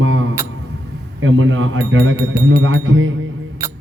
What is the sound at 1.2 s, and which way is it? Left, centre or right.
Speech, right.